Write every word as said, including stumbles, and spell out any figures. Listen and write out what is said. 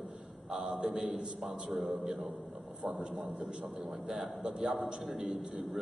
Uh, they may sponsor a, you know, a farmer's market or something like that, but the opportunity to really